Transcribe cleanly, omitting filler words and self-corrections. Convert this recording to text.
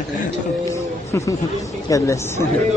God bless.